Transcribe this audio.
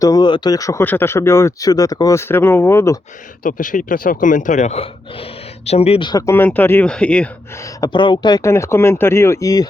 То якщо хочете, щоб я отсюди такого стрибнув в воду, то пишіть про це в коментарях. Чим більше коментарів і проутайканих коментарів і.